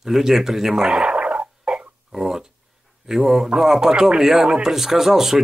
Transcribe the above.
Людей принимали. Вот. Его, ну, а потом я ему предсказал судьбу.